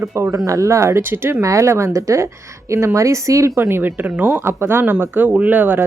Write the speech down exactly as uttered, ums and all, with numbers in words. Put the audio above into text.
Powder நல்லா அடிச்சுட்டு மேலே வந்துட்டு இந்த மாதிரி சீல் பண்ணி விட்டுறணும். அப்போ தான் நமக்கு உள்ளே வர.